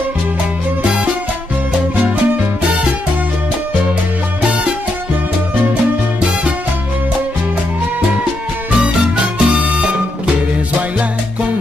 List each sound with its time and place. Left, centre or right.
8.8 s music: right